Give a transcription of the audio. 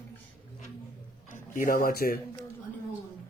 কি নাম আছে?